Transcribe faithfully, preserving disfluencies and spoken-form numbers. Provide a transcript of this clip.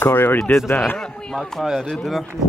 Corey already did that. Magpie, I did, didn't I?